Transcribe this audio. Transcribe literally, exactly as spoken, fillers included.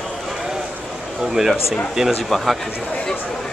Ou melhor, centenas de barracas, né?